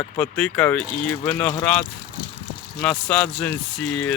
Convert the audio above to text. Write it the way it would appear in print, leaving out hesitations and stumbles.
Потикав, і виноград на саджанці.